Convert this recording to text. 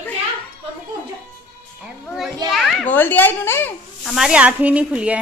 बोल दिया इन्होंने, हमारी आंखें ही नहीं खुली है।